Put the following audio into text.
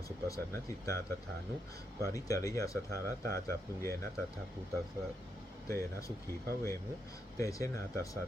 supasannacittā tathānupāricariyā sadā ratā ca puññena tattha sukatena sukhī bhavemu. Tejena tassa